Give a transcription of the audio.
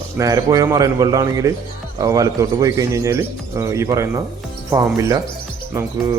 നേരെ പോയ marine world ആണെങ്കിൽ വലത്തോട്ട് പോയി കഴിഞ്ഞ് കഴിഞ്ഞാൽ ഈ പറയുന്ന ഫാം വില്ല നമുക്ക്.